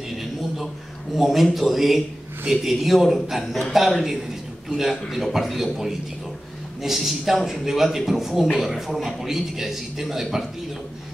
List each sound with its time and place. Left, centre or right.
1.1 s a man's voice: centre